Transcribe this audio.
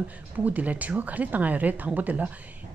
སྤུ་གུ་འདི་ལ་དྲི་བ་ག་རེ་བཏང་ཡོད་རེད། དང་པོ་དེ་ལ།